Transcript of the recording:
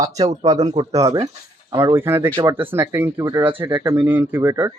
বাচ্চা উৎপাদন করতে হবে। আমার ওইখানে দেখতে পারতেছেন একটা ইনকিউবেটর আছে, এটা একটা মিনি ইনকিউবেটর।